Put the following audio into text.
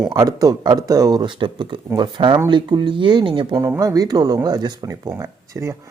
அடுத்த ஒரு ஸ்டெப்புக்கு உங்கள் ஃபேமிலிக்குள்ளேயே நீங்கள் போனோம்னா வீட்டில் உள்ளவங்களை அட்ஜஸ்ட் பண்ணி போங்க, சரியா?